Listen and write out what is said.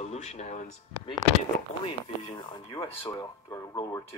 Aleutian Islands, making it the only invasion on U.S. soil during World War II.